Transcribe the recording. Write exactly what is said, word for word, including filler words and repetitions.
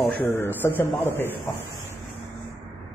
是三千八的配置啊。